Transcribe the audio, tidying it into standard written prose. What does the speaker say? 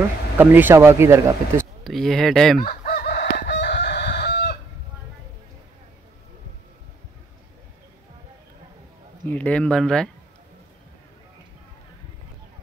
कमली शाह बाबा की दरगाह पे। तो ये है डैम। ये डैम बन रहा है।